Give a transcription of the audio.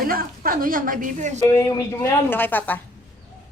Paano yan, may bibi? Yung medium na yan. Ito kay Papa.